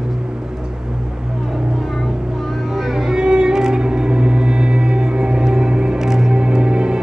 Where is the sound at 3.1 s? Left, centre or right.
Centre.